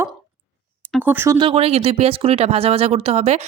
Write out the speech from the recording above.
খুব সুন্দর করে কিন্তু পেঁয়াজ কুলিটা ভাজা ভাজা করতে হবে।